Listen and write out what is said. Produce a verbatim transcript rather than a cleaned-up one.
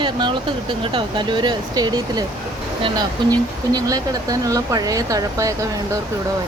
എറണാകുളത്ത് കിട്ടും കേട്ടോ, കലൂർ സ്റ്റേഡിയത്തിൽ. എന്നാ കുഞ്ഞു കുഞ്ഞുങ്ങളെ കിടത്താനുള്ള പഴയ തഴപ്പായൊക്കെ വേണ്ടവർക്ക് ഇവിടെ വരാം.